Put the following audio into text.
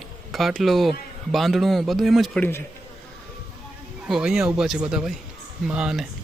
ખાટલો, બાંધણું બધું એમ જ પડ્યું છે. ઓ, અહીંયા ઊભા છે બધા ભાઈ, માં ને.